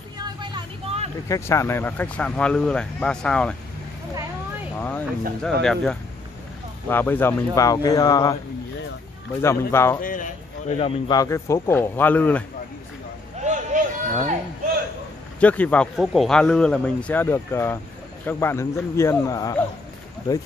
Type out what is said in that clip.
Cái khách sạn này là khách sạn Hoa Lư này, 3 sao này. Đó, nhìn rất là đẹp chưa? Và bây giờ mình vào cái phố cổ Hoa Lư này. Đấy. Trước khi vào phố cổ Hoa Lư là mình sẽ được các bạn hướng dẫn viên giới thiệu.